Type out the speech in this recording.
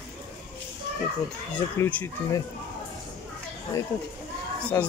Тут вот заключительный этот.